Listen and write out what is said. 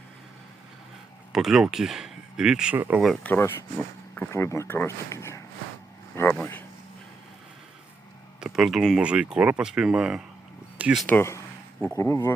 Покльовки рідше, але карась, ну, тут видно, карась такий гарний. Тепер думаю, може, і коропа спіймаю. Тісто кукурудза.